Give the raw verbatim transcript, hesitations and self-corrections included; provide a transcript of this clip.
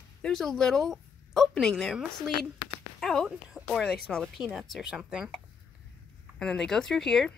There's a little opening there. Must lead out, or they smell the peanuts or something. And then they go through here.